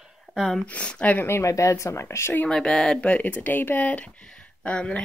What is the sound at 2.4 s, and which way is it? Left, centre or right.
Speech, centre.